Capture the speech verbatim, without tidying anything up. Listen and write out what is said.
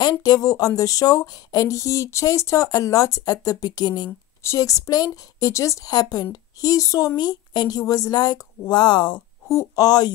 and devil on the show, and he chased her a lot at the beginning. She explained, "It just happened. He saw me and he was like, wow, who are you?"